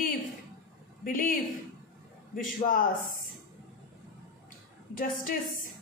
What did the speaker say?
Belief, विश्वास। Justice.